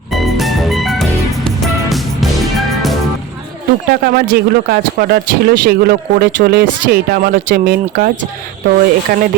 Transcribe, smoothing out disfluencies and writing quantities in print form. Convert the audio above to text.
টুকটাক আমার যেগুলো কাজ করার ছিল সেগুলো করে চলে এসেছি। এটা আমার হচ্ছে মেন কাজ। তো এখানে।